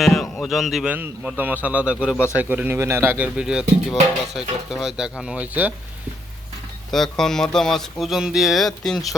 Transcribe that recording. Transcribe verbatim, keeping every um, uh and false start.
ওজন দিবেন, মর্দা মাছ আলাদা করে বাছাই করে নেবেন। এর আগের ভিডিওতে কীভাবে বাছাই করতে হয় দেখানো হয়েছে। তো এখন মর্দা মাছ ওজন দিয়ে তিনশো।